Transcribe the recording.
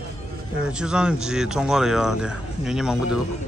ཆུ་བཟང་གི་ཚོང་ཁང་ལ་ཡོད་དེ་ཉོ་མཁན་མང་པོ་འདུག།